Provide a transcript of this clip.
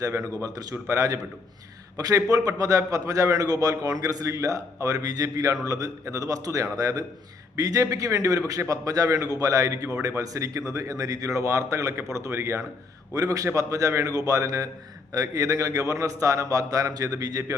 വേണുഗോപാൽ തൃശ്ശൂർ പരാജയപ്പെട്ടു. പക്ഷേ ഇപ്പോൾ പത്മജ വേണുഗോപാൽ കോൺഗ്രസിലില്ല, അവർ BJPയിലാണുള്ളത് എന്നത് വസ്തുതയാണ്. അതായത് BJPക്ക് വേണ്ടി ഒരു പക്ഷേ പത്മജ വേണുഗോപാലായിരിക്കും അവിടെ മത്സരിക്കുന്നത് എന്ന രീതിയിലുള്ള വാർത്തകളൊക്കെ പുറത്തു വരികയാണ്. ഒരുപക്ഷെ പത്മജ വേണുഗോപാലിന് ഏതെങ്കിലും ഗവർണർ സ്ഥാനം വാഗ്ദാനം ചെയ്ത് BJP.